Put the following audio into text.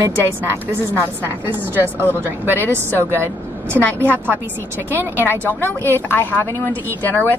Midday snack. This is not a snack. This is just a little drink, but it is so good. Tonight we have poppy seed chicken, and I don't know if I have anyone to eat dinner with.